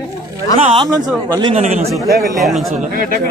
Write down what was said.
அண்ணா ambulance வள்ளின்னு நினைக்கிறேன் sir. Ambulance இல்லை.